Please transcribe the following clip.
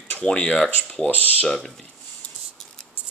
20x plus 70.